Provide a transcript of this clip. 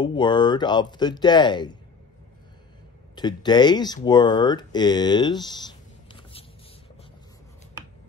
Word of the day. Today's word is.